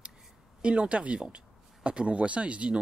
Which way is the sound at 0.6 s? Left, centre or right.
Right.